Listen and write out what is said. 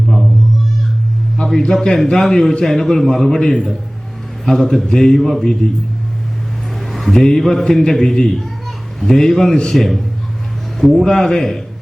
പാവം. അപ്പം ഇതൊക്കെ എന്താന്ന് ചോദിച്ചാൽ അതിനൊക്കെ ഒരു മറുപടിയുണ്ട്. അതൊക്കെ ദൈവവിധി, ദൈവത്തിന്റെ വിധി, ദൈവനിശ്ചയം. കൂടാതെ